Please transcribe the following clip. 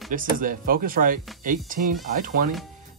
This is the Focusrite 18i20.